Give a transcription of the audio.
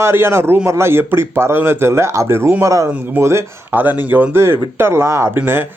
மாதிரியான ரூமர்லாம் எப்படி பரவுன்னு தெரியல. அப்படி ரூமராக இருக்கும்போது அதை நீங்கள் வந்து விட்டுறலாம் அப்படின்னு.